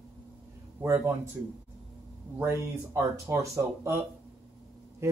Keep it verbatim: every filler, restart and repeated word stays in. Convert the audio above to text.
We're going to raise our torso up.